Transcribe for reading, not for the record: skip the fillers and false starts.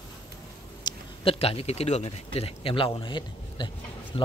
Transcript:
Tất cả những cái đường này này, đây này, em lau nó hết này. Đây.